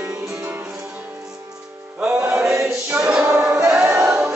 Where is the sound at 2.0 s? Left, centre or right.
Centre.